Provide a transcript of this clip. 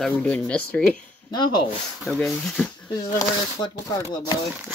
Thought we were doing mystery. No. Okay. This is the Hoarders Collectible Card Club, boy.